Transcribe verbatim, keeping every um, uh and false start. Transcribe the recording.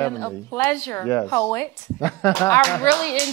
A pleasure, Yes. poet. I really